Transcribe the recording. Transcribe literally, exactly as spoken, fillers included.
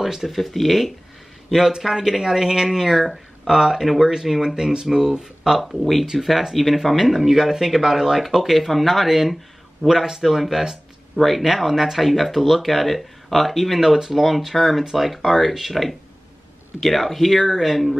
to fifty-eight. You know, it's kind of getting out of hand here, uh, and it worries me when things move up way too fast, even if I'm in them. You gotta think about it like, okay, if I'm not in, would I still invest right now? And that's how you have to look at it. Uh, even though it's long term, it's like, all right, should I get out here and